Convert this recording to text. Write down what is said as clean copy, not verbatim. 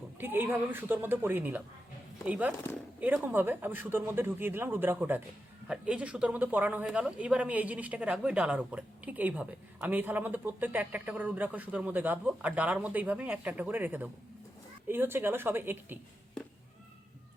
ঠিক এইভাবে আমি সুতোর মধ্যে পরিয়ে নিলাম। এইবার এরকমভাবে আমি সুতোর মধ্যে ঢুকিয়ে দিলাম রুদ্রাক্ষটাকে। আর এই যে সুতোর মধ্যে পরানো হয়ে গেল, এইবার আমি এই জিনিসটাকে রাখবো এই ডালার উপরে। ঠিক এইভাবে আমি এই থালার মধ্যে প্রত্যেকটা একটা একটা করে রুদ্রাক্ষ সুতোর মধ্যে গাঁথবো, আর ডালার মধ্যে এইভাবে আমি একটা একটা করে রেখে দেবো। এই হচ্ছে গেল সবে একটি।